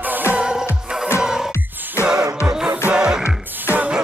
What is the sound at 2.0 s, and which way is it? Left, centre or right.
Music, left.